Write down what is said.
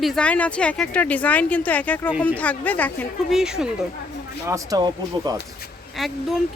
Design আছে, এক একটা ডিজাইন কিন্তু এক এক রকম থাকবে। দেখেন খুবই সুন্দর, কাজটা অপূর্ব কাজ একদম।